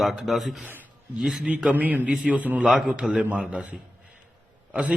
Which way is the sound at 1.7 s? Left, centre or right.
Right.